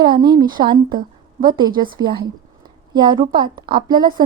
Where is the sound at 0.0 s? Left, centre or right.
Centre.